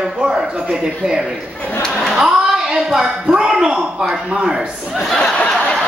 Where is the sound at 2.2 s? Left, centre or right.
Centre.